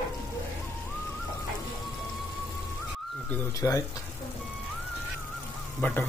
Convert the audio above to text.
നമുക്ക് ഇത് വെച്ചായി ബട്ടർ.